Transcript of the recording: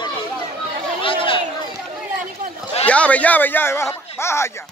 Llave, llave, llave, baja, baja ya.